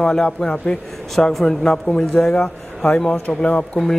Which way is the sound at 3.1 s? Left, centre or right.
Left.